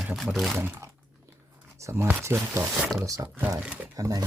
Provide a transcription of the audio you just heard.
ครับมาดูกัน สามารถเชื่อมต่อกับโทรศัพท์ได้ด้านใน